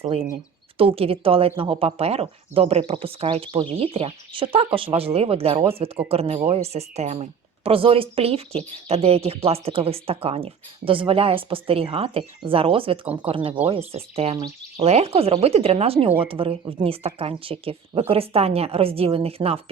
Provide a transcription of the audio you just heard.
Рослини. Втулки від туалетного паперу добре пропускають повітря, що також важливо для розвитку корневої системи. Прозорість плівки та деяких пластикових стаканів дозволяє спостерігати за розвитком корневої системи. Легко зробити дренажні отвори в дні стаканчиків. Використання розділених навпіл.